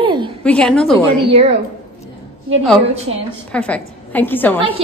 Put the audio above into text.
We get another one. You get a euro. You get a euro change. Perfect. Thank you so much.